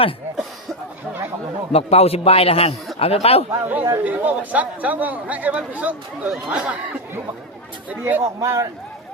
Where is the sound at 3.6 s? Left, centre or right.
Right.